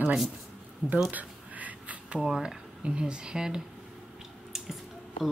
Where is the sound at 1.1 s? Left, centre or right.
Right.